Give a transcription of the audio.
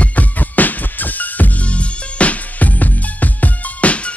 (no speech)